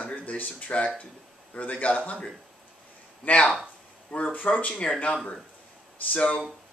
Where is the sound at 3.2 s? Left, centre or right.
Left.